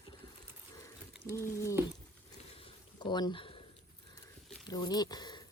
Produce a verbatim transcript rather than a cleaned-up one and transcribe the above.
นี่ ทุกคน ดูนี่